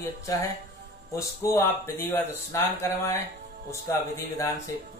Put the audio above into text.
अच्छा है। उसको आप विधिवत स्नान करवाएं, उसका विधि विधान से।